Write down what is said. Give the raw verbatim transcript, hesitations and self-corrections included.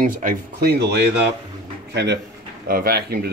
I've cleaned the lathe up, kind of uh, vacuumed it.